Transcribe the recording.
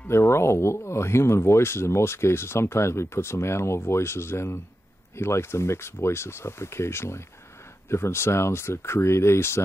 They were all human voices in most cases. Sometimes we put some animal voices in. He likes to mix voices up occasionally, different sounds to create a sound.